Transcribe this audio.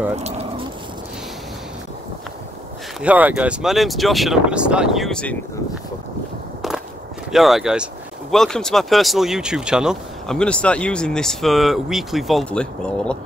Alright. Yeah, alright guys, my name's Josh and I'm going to start using... Oh, fuck. Yeah, alright guys, welcome to my personal YouTube channel. I'm going to start using this for weekly vlog.